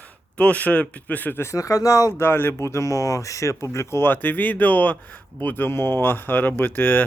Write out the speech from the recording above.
Тож підписуйтесь на канал, далі будемо ще публікувати відео, будемо робити.